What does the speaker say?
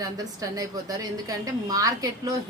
అందరూ స్టన్ అయిపోతారు. ఎందుకంటే మార్కెట్లో